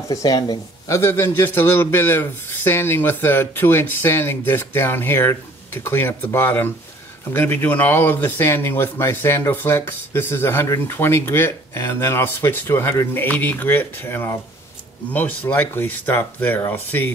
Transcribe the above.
For sanding. Other than just a little bit of sanding with a 2-inch sanding disc down here to clean up the bottom, I'm going to be doing all of the sanding with my Sandoflex. This is 120 grit, and then I'll switch to 180 grit, and I'll most likely stop there. I'll see.